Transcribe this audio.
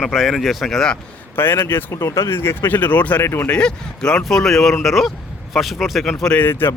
మనం ప్రయాణం చేస్తాం కదా, ప్రయాణం చేసుకుంటూ ఉంటాం. దీనికి ఎస్పెషల్లీ రోడ్స్ అనేటివి ఉండయి. గ్రౌండ్ ఫ్లోర్లో ఎవరు ఉండరు. First floor, second floor ఏదైతే.